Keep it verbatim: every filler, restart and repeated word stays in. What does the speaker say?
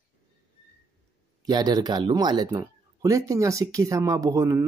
ያደርጋሉ ማለት ነው። ሁለተኛው ስኬታማ በሆኑና።